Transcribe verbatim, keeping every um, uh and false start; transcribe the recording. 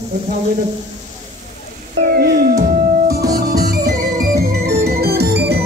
Ընդամենը։